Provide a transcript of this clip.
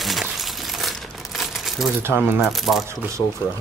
There was a time when that box would have sold for